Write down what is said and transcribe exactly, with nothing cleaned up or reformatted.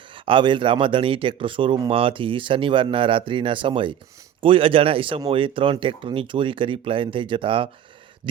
આવેલ રામાધણી ટ્રેક્ટર શોરૂમમાંથી શનિવારના રાત્રિના સમયે કોઈ અજાણ્યા ઈસમોએ ત્રણ ટ્રેક્ટરની ચોરી કરી પલાયન થઈ જતા.